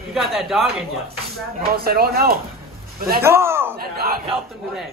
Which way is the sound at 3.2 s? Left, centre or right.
Centre.